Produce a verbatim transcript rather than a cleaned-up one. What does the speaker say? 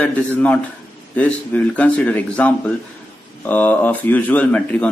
That this is not this, we will consider example uh, of usual metric on.